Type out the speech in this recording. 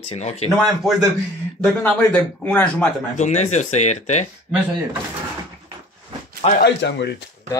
Puțin, ok. Nu mai am fost de când am murit, de un an jumate mai am fost. Dumnezeu să ierte. Dumnezeu să ierte. Aici am murit. Da.